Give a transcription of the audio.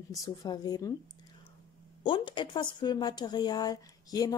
Zu verweben und etwas Füllmaterial, je